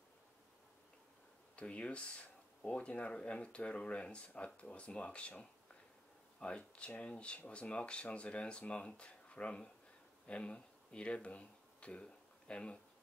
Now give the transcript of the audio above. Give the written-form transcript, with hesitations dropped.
To use ordinary M12 lens at Osmo Action, I change Osmo Action's lens mount from M11 to M.